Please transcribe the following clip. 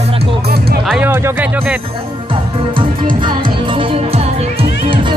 Ayo joget, joget.